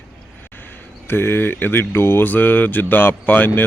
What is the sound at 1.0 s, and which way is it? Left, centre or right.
Speech, left.